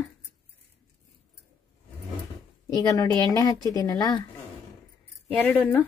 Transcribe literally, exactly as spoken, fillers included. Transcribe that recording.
ಈಗ ನೋಡಿ ಎಣ್ಣೆ ಹಚ್ಚಿದ್ದೀನಲ್ಲ, ಎರಡನ್ನು.